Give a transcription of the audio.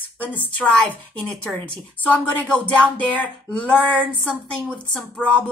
and strive in eternity. So I'm gonna go down there, learn something with some problem.